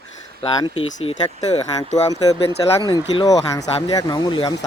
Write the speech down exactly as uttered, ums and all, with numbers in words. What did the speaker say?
ร้าน พี ซี Tractor ห่างตัวอำเภอเบญจลักษ์หนึ่งกิโลห่างสามแยกหนองงูเหลือม